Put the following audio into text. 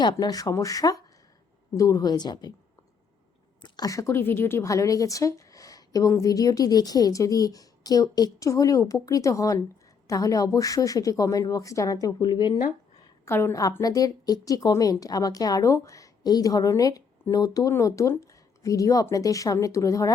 আপনার সমস্যা দূর হয়ে যাবে। আশা করি ভিডিওটি ভালো লেগেছে এবং ভিডিওটি দেখে যদি কেউ একটু হলেও উপকৃত হন তাহলে অবশ্যই সেটি কমেন্ট বক্সে জানাতে ভুলবেন না, কারণ আপনাদের একটি কমেন্ট আমাকে আরও এই ধরনের নতুন নতুন ভিডিও আপনাদের সামনে তুলে ধরার।